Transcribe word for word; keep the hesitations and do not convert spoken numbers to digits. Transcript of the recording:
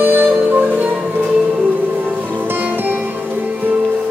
(no speech)